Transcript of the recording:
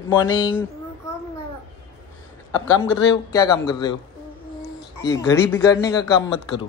Morning. आप काम कर रहे हो? क्या काम कर रहे हो? ये घड़ी बिगाड़ने का काम मत करो।